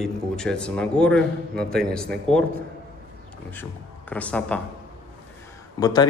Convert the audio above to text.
Вид получается на горы, на теннисный корт. В общем, красота. Батарея.